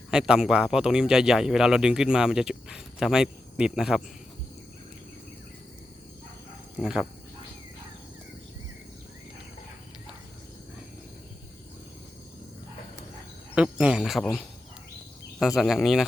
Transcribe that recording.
ให้ต่ำกว่าเพราะตรงนี้มันจะใหญ่เวลาเราดึงขึ้นมามันจะไม่ติดนะครับ นะครับ ปึ๊บนี่นะครับผม ลักษณะอย่างนี้นะ